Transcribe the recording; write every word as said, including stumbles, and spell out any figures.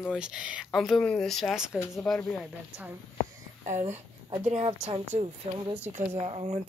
Noise. I'm filming this fast because it's about to be my bedtime, and I didn't have time to film this because I went.